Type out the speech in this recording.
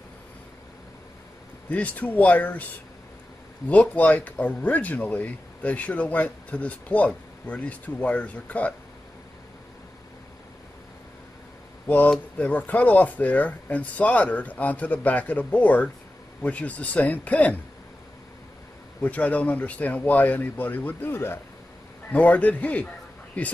These two wires look like originally they should have went to this plug where these two wires are cut. Well, they were cut off there and soldered onto the back of the board, which is the same pin, which I don't understand why anybody would do that. Nor did he. He